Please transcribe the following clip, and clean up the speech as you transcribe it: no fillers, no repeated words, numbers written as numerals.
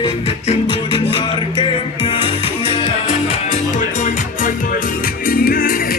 Будет жарким.